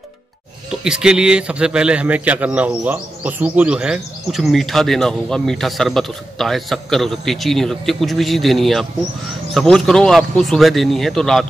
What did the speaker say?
तो इसके लिए सबसे पहले हमें क्या करना होगा, पशु को जो है कुछ मीठा देना होगा। मीठा शरबत हो सकता है, शक्कर हो सकती है, चीनी हो सकती है, कुछ भी चीज़ देनी है आपको। सपोज करो आपको सुबह देनी है तो रात